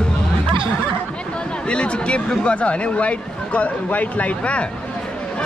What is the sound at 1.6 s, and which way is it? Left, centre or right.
Speech, left.